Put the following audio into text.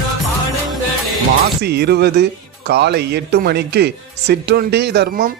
மாசி 20 காலை 8 மணிக்கு சிற்றுண்டி தர்மம்.